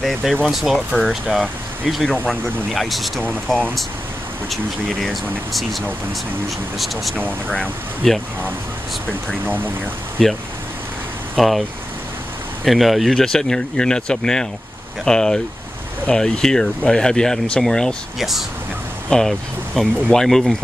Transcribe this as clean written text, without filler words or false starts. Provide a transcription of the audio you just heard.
They run slow at first. They usually don't run good when the ice is still in the ponds, which usually it is when the season opens, and usually there's still snow on the ground. Yeah. It's been pretty normal here. Yeah. And you're just setting your nets up now. Yeah. Here. Have you had them somewhere else? Yes. Yeah. Why move them?